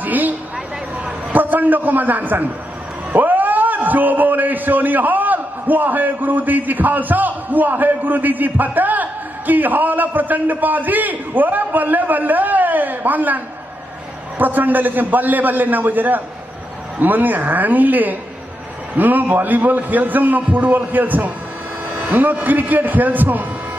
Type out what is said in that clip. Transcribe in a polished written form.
प्रचण्डकोमा जान्छन्। ओ जो बोले सोनी हाल, वाहे गुरु दीजी खालसा, वाहे गुरु दीजी फतेह, की हाल प्रचण्ड पाजी, ओ बल्ले बल्ले भन्लान्। प्रचण्डले चाहिँ बल्ले बल्ले नबुझेर मने हामीले न भलिबल खेल्छौँ, न फुटबल खेल्छौँ, न क्रिकेट खेल्छौँ।